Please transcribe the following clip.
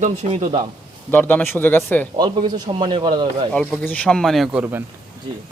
একদম সীমিত দাম। দরদামের সুযোগ আছে? অল্প কিছু সম্মানীয় করা যাবে ভাই। অল্প কিছু সম্মানীয় করবেন। জি।